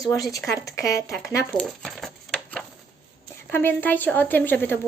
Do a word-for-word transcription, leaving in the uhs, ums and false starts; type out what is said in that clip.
Złożyć kartkę tak na pół. Pamiętajcie o tym, żeby to było